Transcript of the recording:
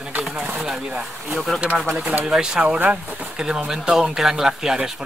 Tiene que ir una vez en la vida. Y yo creo que más vale que la viváis ahora, que de momento aún quedan glaciares.